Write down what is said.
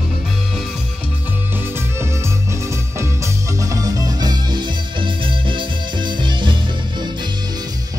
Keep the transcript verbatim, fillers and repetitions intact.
(no speech)